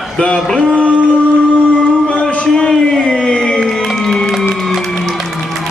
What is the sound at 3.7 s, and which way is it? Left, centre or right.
Music, centre.